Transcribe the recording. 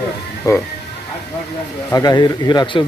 हो. हा काय ही राक्षस.